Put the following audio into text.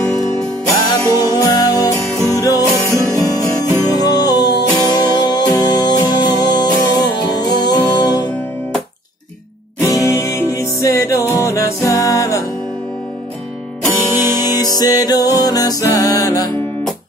Paboaonku do tu ho. Ise do na sala, ise do na sala?